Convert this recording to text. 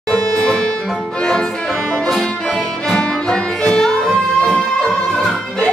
That's the only thing.